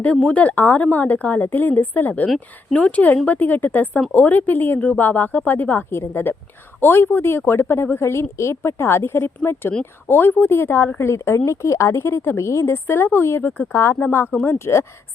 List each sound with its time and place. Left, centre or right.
0.3 s a woman's voice: left
5.9 s a woman's voice: left
11.0 s speech: left
12.5 s speech: left
12.7 s speech: left
14.4 s a woman's voice: left